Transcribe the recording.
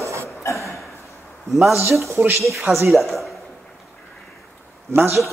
Masjid qurishlik fazilati. Masjid.